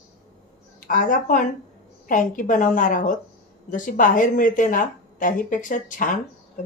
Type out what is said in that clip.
आज आपण फ्रँकी बनवणार आहोत. जशी बाहेर मिळते ना त्याहीपेक्षा छान.